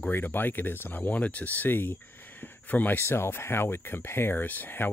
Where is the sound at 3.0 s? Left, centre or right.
Left.